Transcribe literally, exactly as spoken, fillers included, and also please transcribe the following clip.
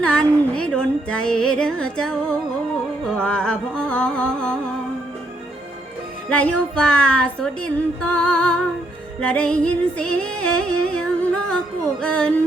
นั้นให้ดนใจเด้อเจ้า พ่อ และอยู่ฟ้าสุดดินต่อ และได้ยินเสียงนกกูกเอิน